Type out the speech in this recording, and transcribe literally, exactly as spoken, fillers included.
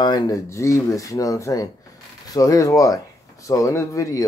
The Jeebus, you know what I'm saying? So here's why. So in this video,